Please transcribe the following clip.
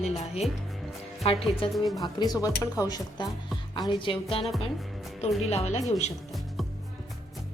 आहे. हा ठेचा तुम्ही भाकरीसोबत पण खाऊ शकता आणि जेवताना पण तोंडी लावायला घेऊ शकता.